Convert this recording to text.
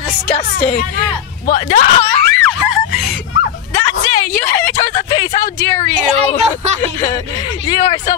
Disgusting. What? No! That's it! You hit me towards the face. How dare you? You are so